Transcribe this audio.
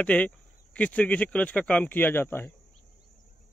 हैं किस तरीके से क्लच का काम किया जाता है।